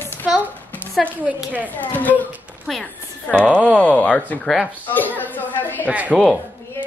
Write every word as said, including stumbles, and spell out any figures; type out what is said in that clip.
Felt succulent kit to make plants. For Oh, arts and crafts. Oh, that's so heavy. That's cool.